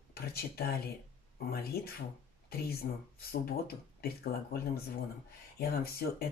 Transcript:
Прочитали молитву, тризну в субботу перед колокольным звоном. Я вам все это.